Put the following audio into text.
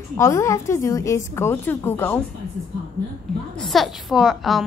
All you have to do is go to Google, search for